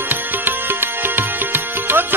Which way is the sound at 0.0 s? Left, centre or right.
Right.